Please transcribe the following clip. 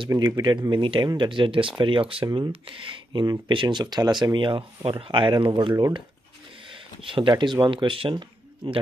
Been repeated many times, that is a desferrioxamine in patients of thalassemia or iron overload. So that is one question.